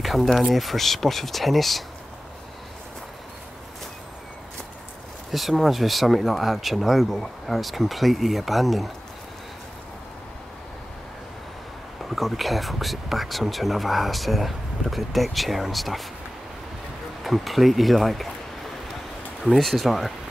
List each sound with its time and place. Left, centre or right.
0.0 s speech: centre
5.3 s speech: centre
12.2 s speech: centre
17.2 s speech: centre
19.4 s speech: centre